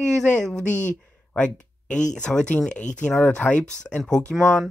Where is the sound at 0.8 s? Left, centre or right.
Left.